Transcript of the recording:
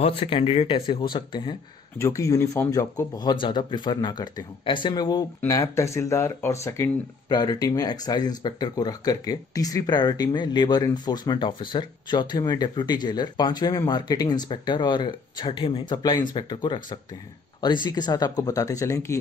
बहुत से कैंडिडेट ऐसे हो सकते हैं जो कि यूनिफॉर्म जॉब को बहुत ज़्यादा प्रेफर ना करते हों। ऐसे में वो नायब तहसीलदार और सेकंड प्रायोरिटी में एक्साइज इंस्पेक्टर को रख करके तीसरी प्रायोरिटी में labour enforcement officer, चौथे में डेप्यूटी जेलर, पांचवें में मार्केटिंग इंस्पेक्टर और छठे में सप्लाई इंस्पेक्टर को रख सकते हैं। और इसी के साथ आपको बताते चलें कि